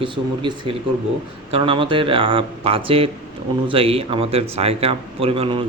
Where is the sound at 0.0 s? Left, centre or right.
Centre.